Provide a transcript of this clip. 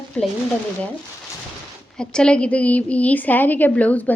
Plain ಬಂದಿದೆ. ಆ್ಯಕ್ಚುಲಾಗಿ ಇದು ಈ ಸ್ಯಾರಿಗೆ ಬ್ಲೌಸ್.